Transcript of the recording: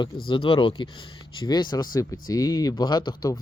За 2 роки, чи весь розсипеться. І багато хто.